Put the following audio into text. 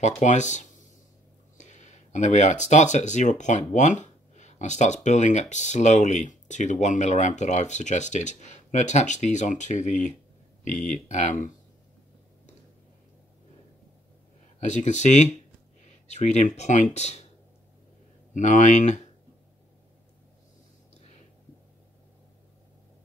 Clockwise. And there we are. It starts at 0.1 and starts building up slowly to the 1 milliamp that I've suggested. I'm going to attach these onto the as you can see, it's reading 0.9.